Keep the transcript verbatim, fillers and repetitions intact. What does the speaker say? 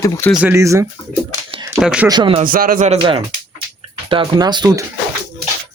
Типу хтось залізе. Так, що що в нас? Зараз, зараз, зараз. Так, у нас тут.